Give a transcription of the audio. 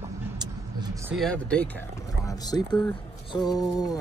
As you can see, I have a day cab. I don't have a sleeper, so